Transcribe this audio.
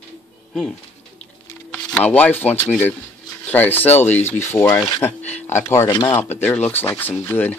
My wife wants me to try to sell these before I part them out, but there looks like some good.